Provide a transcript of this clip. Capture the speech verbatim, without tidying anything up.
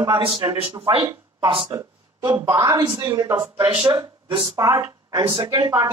Bar is ten raised to five Pascal. So bar is the unit of pressure, this part, and second part.